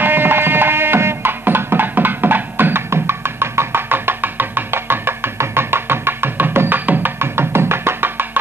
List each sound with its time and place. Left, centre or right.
0.0 s music: right